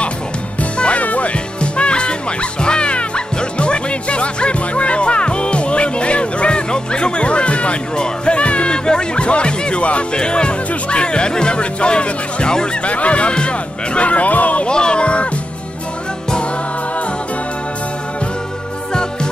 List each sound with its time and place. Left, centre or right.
0.9 s music: left
1.6 s music: left
10.1 s speech: left
12.8 s speech: left
14.7 s speech: left